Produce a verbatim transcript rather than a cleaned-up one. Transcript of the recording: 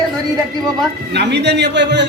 ধরিয়ে রাখি বাবা। নামিয়ে দেন এরপর এবারে।